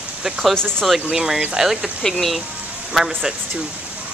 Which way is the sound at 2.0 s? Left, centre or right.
Centre.